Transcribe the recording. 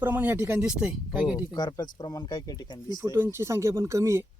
प्रमाण या ठिकाणी दिसतंय काही काही ठिकाणी. करप्याचं प्रमाण काय काय ठिकाणी दिसतंय. फोटोंची संख्या पण कमी आहे.